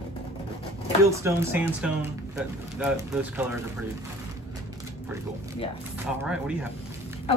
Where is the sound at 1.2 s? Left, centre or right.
Centre.